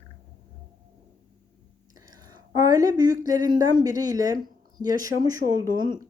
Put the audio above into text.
Aile büyüklerinden biriyle yaşamış olduğun